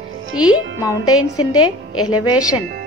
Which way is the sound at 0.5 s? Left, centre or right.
Centre.